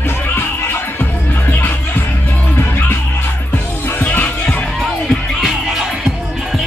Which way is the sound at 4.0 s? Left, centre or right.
Left.